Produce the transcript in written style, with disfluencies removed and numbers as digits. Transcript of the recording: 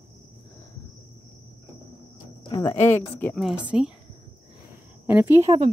Now the eggs get messy. And if you have a